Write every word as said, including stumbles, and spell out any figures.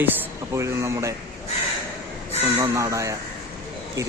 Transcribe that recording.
അപ്പോൾ ഇത് നമ്മുടെ സ്വന്തം നാടായ.